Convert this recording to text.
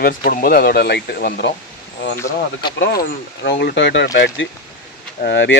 Reverse போடும்போது அதோட light வந்துடும். அதுக்கப்புறம் உங்களுக்கு டொயோட்டா பேட்ஜி. ரியர்.